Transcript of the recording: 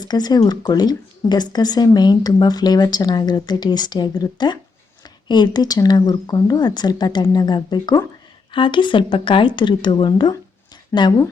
ಗಸಗಸೆ ಹುರ್ಕೊಳ್ಳಿ. ಗಸಗಸೆ ಮೇಯ್ನ್ ತುಂಬ ಫ್ಲೇವರ್ ಚೆನ್ನಾಗಿರುತ್ತೆ, ಟೇಸ್ಟಿಯಾಗಿರುತ್ತೆ. ಈ ರೀತಿ ಚೆನ್ನಾಗಿ ಹುರ್ಕೊಂಡು ಅದು ಸ್ವಲ್ಪ ತಣ್ಣಗಾಗಬೇಕು. ಹಾಗೆ ಸ್ವಲ್ಪ ಕಾಯಿ ತುರಿ ತೊಗೊಂಡು ನಾವು.